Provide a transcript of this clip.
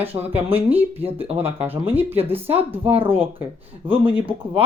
Вона така, вона каже, мені 52 роки. Ви мені буквально.